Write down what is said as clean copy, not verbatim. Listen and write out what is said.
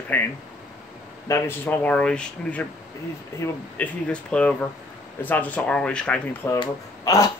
Japan. That means he's one of ROH. He will, if he gets put over, it's not just an ROH guy being put over.